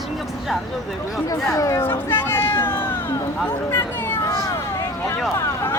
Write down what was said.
신경 쓰지 않으셔도 되고요. 신경 쓰여요. 속상해요. 아, 속상해요. 전혀.